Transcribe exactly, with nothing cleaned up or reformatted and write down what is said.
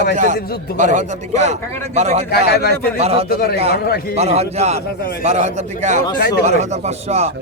বারো হাজার টাকা, বারো হাজার, বারো হাজার টাকা, বারো হাজার, বারো হাজার টাকা, বারো হাজার পাঁচশো।